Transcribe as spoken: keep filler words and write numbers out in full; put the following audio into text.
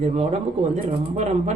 இது உடம்புக்கு வந்து ரொம்ப ரொம்ப.